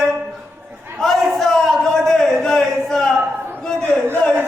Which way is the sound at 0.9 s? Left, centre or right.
Centre.